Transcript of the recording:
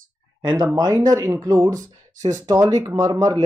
And the minor includes systolic murmur.